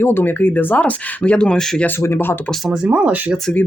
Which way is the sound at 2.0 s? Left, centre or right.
Left.